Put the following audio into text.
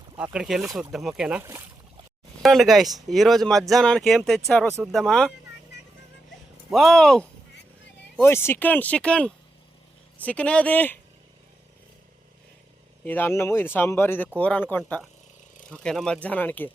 అక్కడికి వెళ్ళి చూద్దాం, ఓకేనా? చూడండి గైస్, ఈరోజు మధ్యాహ్నానికి ఏం తెచ్చారో చూద్దామా. వావ్, ఓ chicken chicken chicken ఏది? ఇది అన్నము, ఇది సాంబార్, ఇది కూర అనుకుంటా, ఓకేనా? మధ్యాహ్నానికి.